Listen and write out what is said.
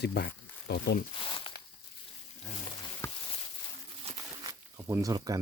10 บาทต่อต้น ขอบคุณสำหรับการ